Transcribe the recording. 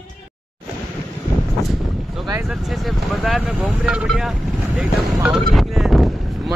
तो गाइस अच्छे से बाजार में घूम रहे हैं, बढ़िया एकदम माहौल देख रहे हैं।